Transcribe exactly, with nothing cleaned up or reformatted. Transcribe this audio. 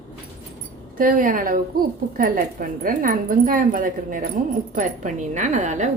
தேவையான அளவுக்கு உப்புக்கல் ஆட் பண்ணுறேன். நான் வெங்காயம் வதக்குற நேரமும் உப்பு ஆட் பண்ணினான், அதால்.